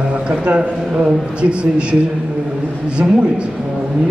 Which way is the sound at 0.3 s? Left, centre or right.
Right.